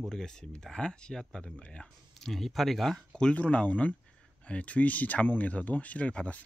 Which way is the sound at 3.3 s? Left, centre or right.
Left.